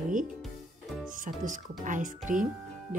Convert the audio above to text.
1 scoop ice cream.